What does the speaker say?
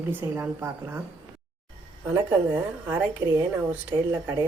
எப்படி செய்யலான்னு பார்க்கலாம். வணக்கங்க. அரைக்கீரையை நான் ஒரு ஸ்டைலில் கடைய.